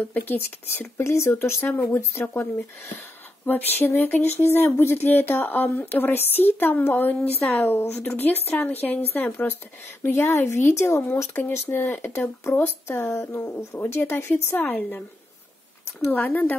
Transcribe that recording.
Пакетики-то сюрпризы, вот то же самое будет с драконами. Вообще, ну я, конечно, не знаю, будет ли это в России, там, не знаю, в других странах, я не знаю просто. Но я видела, может, конечно, это просто, ну, вроде это официально. Ну ладно, давай.